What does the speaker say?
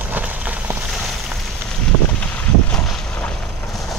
(no speech)